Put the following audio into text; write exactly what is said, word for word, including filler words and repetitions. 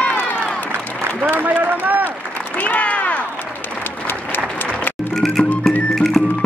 ¡Viva la mayordomía! ¡Viva!